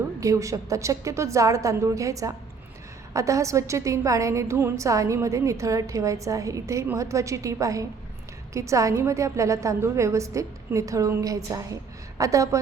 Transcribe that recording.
घेऊ शकता. शक्यतो जाड तांदूळ घ्यायचा. आता हा स्वच्छ 3 पाण्याने धुवून चाळणीमध्ये निथळत ठेवायचा आहे. इथे महत्त्वाची टीप आहे की चाळणीमध्ये आपल्याला तांदूळ व्यवस्थित निथळून घ्यायचा आहे. आता आपण